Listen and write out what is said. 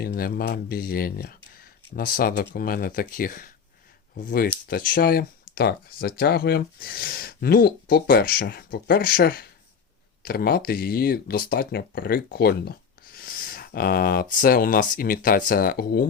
І нема бієння. Насадок у мене таких вистачає. Так, затягуємо. Ну, по-перше, тримати її достатньо прикольно. Це у нас імітація гуми.